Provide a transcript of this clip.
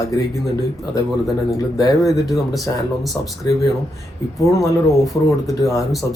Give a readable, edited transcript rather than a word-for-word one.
ആഗ്രഹിക്കുന്നുണ്ട്. അതേപോലെ തന്നെ നിങ്ങൾ ദയവ് ചെയ്തിട്ട് നമ്മുടെ ചാനൽ ഒന്ന് സബ്സ്ക്രൈബ് ചെയ്യണം. ഇപ്പോഴും നല്ലൊരു ഓഫർ കൊടുത്തിട്ട് ആരും.